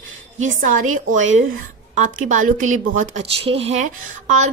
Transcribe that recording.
ये सारे ऑयल आपके बालों के लिए बहुत अच्छे हैं।